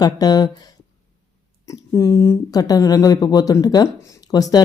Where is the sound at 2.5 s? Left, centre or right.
Left.